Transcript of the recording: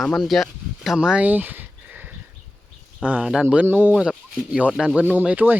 มันจะทำให้ ด้านเบิร์นนู้นะครับยอดด้านเบิร์นนู้ไม่ช่วย